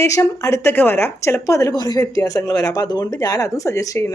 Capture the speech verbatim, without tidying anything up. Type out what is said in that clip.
ഏകദേശം അടുത്തൊക്കെ വരാം, ചിലപ്പോൾ അതിൽ കുറേ വ്യത്യാസങ്ങൾ വരാം. അപ്പോൾ അതുകൊണ്ട് ഞാനതും സജസ്റ്റ് ചെയ്യുന്നത്.